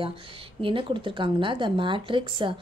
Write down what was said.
இங்கே என்ன கொடுத்துருக்காங்கன்னா, the matrix.